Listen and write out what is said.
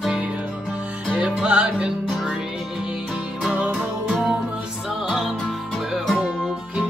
If I can dream of a warmer sun where hope keeps.